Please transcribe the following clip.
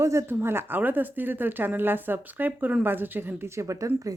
जर तुम्हाला आवडत असतील तर चॅनलला सबस्क्राईब करून बाजूचे घंटीचे बटन प्रेस.